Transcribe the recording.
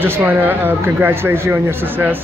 Just want to congratulate you on your success.